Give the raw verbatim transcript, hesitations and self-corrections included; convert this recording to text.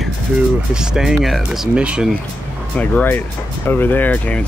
Who is staying at this mission, like right over there, came and